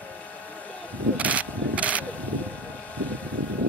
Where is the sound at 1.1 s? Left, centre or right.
Right.